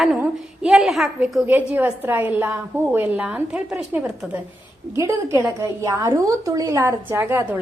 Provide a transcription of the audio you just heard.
ನಾನು ಎಲ್ಲಿ ಹಾಕಬೇಕು ಗೆಜ್ಜೆ ವಸ್ತ್ರ ಎಲ್ಲ, ಹೂವು ಎಲ್ಲ ಅಂತ ಹೇಳಿ ಪ್ರಶ್ನೆ ಬರ್ತದೆ. ಗಿಡದ ಕೆಳಗೆ ಯಾರೂ ತುಳಿಲಾರ ಜಾಗದೊಳಗೆ.